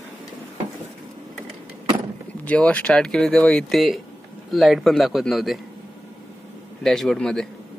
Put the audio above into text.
जेव्हा स्टार्ट केली तेव्हा इथे लाईट पण दाखवत नव्हते डॅशबोर्डमध्ये.